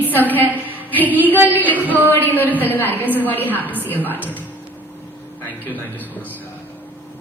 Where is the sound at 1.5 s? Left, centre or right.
Left.